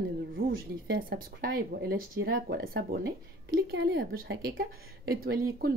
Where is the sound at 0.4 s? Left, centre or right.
Right.